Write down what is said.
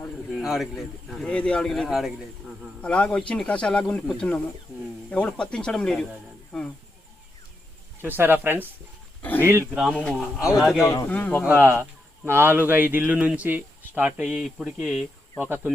అడగలేదు. ఏది అడగలేదు. అడగలేదు. అలాగ వచ్చింది కాసి అలాగ ఉండిపోతున్నాము, ఎవరు పట్టించడం లేదు. చూసారా ఫ్రెండ్స్, వీళ్ళ గ్రామము అలాగే ఒక 4-5 ఇల్లు నుంచి స్టార్ట్ అయ్యి ఇప్పటికి ఒక